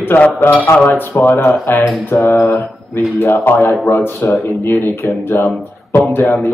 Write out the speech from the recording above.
Picked up R8 Spyder and the i8 Roadster in Munich and bombed down the